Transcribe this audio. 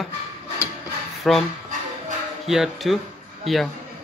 From here to here.